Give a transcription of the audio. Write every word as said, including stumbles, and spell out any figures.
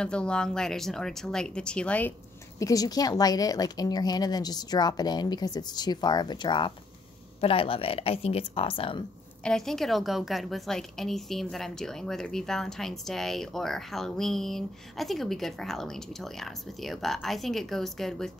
Of the long lighters in order to light the tea light, because you can't light it like in your hand and then just drop it in because it's too far of a drop. But I love it. I think it's awesome. And I think it'll go good with like any theme that I'm doing, whether it be Valentine's Day or Halloween. I think it'll be good for Halloween, to be totally honest with you. But I think it goes good with